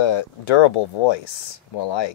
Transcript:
A durable voice, more like.